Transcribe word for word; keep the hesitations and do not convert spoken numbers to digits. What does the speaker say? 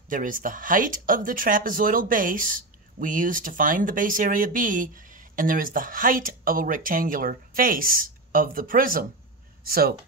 There is the height of the trapezoidal base we use to find the base area B, and there is the height of a rectangular face of the prism. So